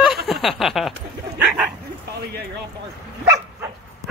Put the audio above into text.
Polly, yeah, you're all bark.